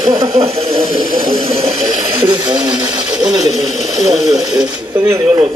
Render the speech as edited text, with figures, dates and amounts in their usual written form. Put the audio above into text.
오늘 성령 열로.